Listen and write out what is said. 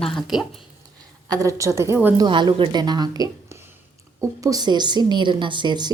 ಹಾಕಿ, ಅದರ ಜೊತೆಗೆ ಒಂದು ಆಲೂಗಡ್ಡೆನ ಹಾಕಿ, ಉಪ್ಪು ಸೇರಿಸಿ, ನೀರನ್ನು ಸೇರಿಸಿ.